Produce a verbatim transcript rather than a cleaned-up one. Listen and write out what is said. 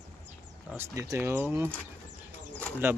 Tapos dito yung.